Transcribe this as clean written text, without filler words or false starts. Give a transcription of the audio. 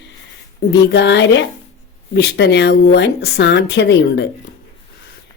വികാരവിഷ്ടനാകുവാൻ സാധ്യതയുണ്ട്.